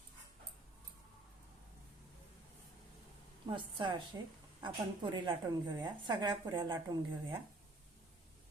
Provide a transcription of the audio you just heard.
मस्त अशी आपण पुरी लाटून घेऊया. सगळ्या पुऱ्या लाटून घेऊया.